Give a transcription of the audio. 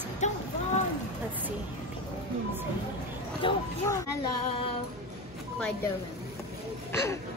Don't vlog. Let's see. Don't vlog. Hello. Clyde Doman.